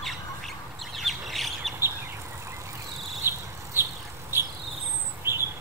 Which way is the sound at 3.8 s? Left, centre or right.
Right.